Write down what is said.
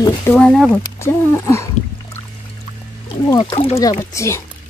또 하나 보자. 우와, 큰 거 잡았지.